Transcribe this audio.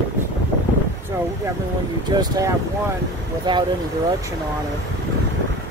So, I mean, when you just have one without any direction on it,